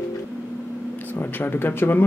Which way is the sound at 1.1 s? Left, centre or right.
Left.